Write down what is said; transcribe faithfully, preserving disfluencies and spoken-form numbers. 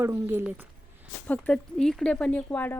पडून गेलेत. फक्त इकडे पण एक वाडा.